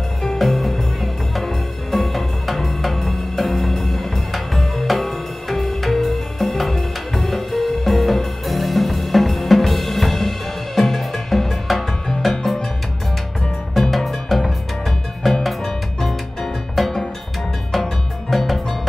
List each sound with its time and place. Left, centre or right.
0.4 s music: centre
13.7 s music: centre
18.3 s music: centre